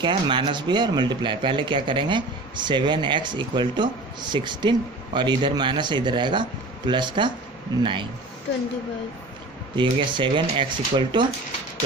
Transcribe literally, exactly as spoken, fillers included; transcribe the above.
क्या है, माइनस भी है और मल्टीप्लाई। पहले क्या करेंगे, seven x equal to sixteen और इधर माइनस है, इधर आएगा प्लस का nine, twenty five. तो ये हो गया seven x equal to.